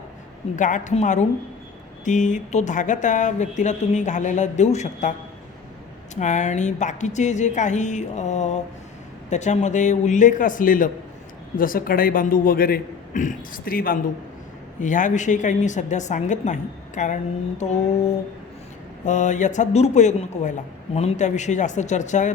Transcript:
गाठ मारून तो धागा त्या व्यक्तीला तुम्ही घालायला देऊ शकता. आणि बाकीचे जे काही त्याच्यामध्ये उल्लेख असलेलं, जसं कढाई बांधू वगैरे, स्त्री बांधू, ह्याविषयी काही मी सध्या सांगत नाही, कारण तो याचा दुरुपयोग नको व्हायला म्हणून त्याविषयी जास्त चर्चा.